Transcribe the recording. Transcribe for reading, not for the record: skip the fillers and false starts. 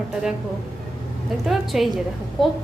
দেখো, দেখতে পাচ্ছ? এই যে দেখো।